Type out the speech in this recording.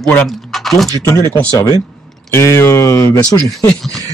Voilà, donc j'ai tenu à les conserver. Et ce que j'ai fait,